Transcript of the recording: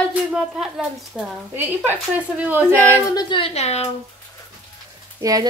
I do my packed lunch now. Eat your breakfast and we will do. No, I want to do it now. Yeah.